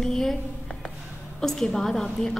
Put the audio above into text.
है। उसके बाद आपने।